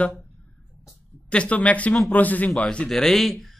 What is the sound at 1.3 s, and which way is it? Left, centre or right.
Speech, left.